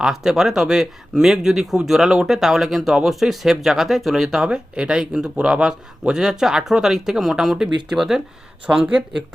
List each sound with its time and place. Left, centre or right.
0.0 s speech: centre